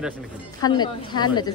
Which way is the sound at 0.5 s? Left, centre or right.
Centre.